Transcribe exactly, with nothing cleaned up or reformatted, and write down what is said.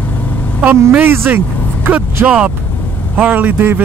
Amazing. Good job, Harley Davidson.